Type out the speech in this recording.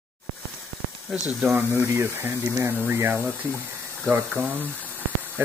This is Don Moody of handymanreality.com.